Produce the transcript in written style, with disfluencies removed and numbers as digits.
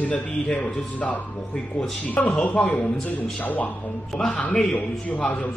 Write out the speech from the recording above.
的第一天我就知道我会过气，更何况有我们这种小网红。我们行内有一句话叫做。